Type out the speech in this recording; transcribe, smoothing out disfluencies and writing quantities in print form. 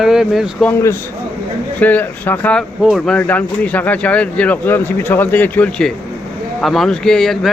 Men's Congress শাখা 4 মানে ডানকুনি শাখা 4-এর যে রক্তদান শিবির সকাল থেকে চলছে, আর মানুষকে এই।